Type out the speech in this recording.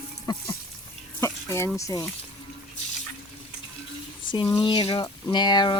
Ayan si Nero.